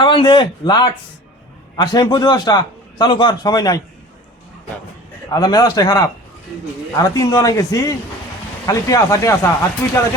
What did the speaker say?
সাবান দে, লাক্স আর শ্যাম্পু দে 10টা। চালু কর, সময় নাই। আদা মেজাজটা খারাপ। আর তিন দোকানে গেছি, খালি টিয়া আসা টিয়া আসা, আর তুই টিয়া।